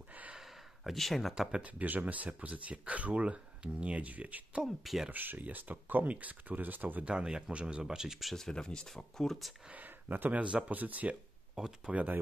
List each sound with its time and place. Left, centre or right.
0.8 s speech: centre
1.5 s speech: right
4.8 s speech: centre
5.1 s speech: right
7.1 s speech: centre
8.4 s speech: centre
9.7 s speech: right
11.5 s speech: centre
11.9 s speech: right